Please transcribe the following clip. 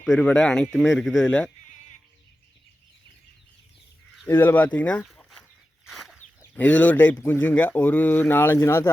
பெருவடை அனைத்துமே இருக்குது. இதில் பார்த்தீங்கன்னா இதில் ஒரு டைப் குஞ்சுங்க. ஒரு 4-5 நாள்.